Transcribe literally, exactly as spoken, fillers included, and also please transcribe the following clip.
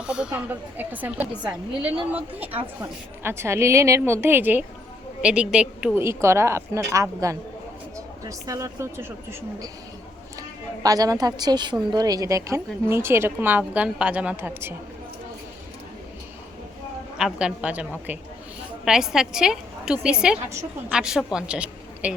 আপাতত আমরা একটা স্যাম্পল ডিজাইন লিলেনের মধ্যে আফগান। আচ্ছা, লিলেনের মধ্যে এই যে এদিক দিয়ে একটু ই করা আপনার আফগান। এটার সালোয়ারটা হচ্ছে সবচেয়ে সুন্দর। পাজামা থাকছে সুন্দর, এই যে দেখেন নিচে এরকম আফগান পাজামা থাকছে, আফগান পাজামা। ওকে, প্রাইস থাকছে টু পিসের আটশো পঞ্চাশ। আটশো পঞ্চাশ। এই।